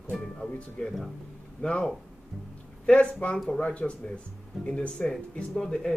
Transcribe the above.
Coming. Are we together? Now, thirst pang for righteousness in the saint is not the end.